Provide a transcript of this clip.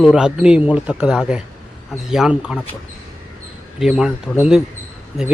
ஒரு அக்னியை மூலத்தக்கதாக அந்த தியானம் காணப்படும். பிரியமான தொடர்ந்து அந்த.